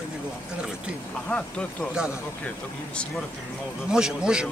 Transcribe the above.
Njegova, Elektrotim. Aha, to je to. Da. Ok, to, mislim, morate mi malo dati. Može, može.